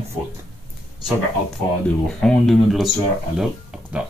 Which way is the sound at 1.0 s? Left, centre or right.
Centre.